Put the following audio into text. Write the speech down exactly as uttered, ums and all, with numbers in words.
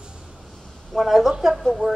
When I looked up the word